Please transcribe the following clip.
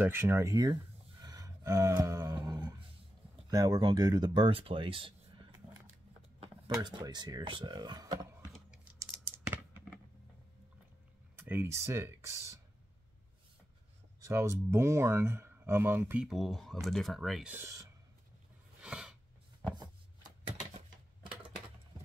Section right here. Now we're going to go to the birthplace. Birthplace here, so 86. So I was born among people of a different race.